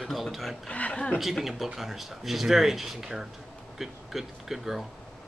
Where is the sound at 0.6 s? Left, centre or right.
Left.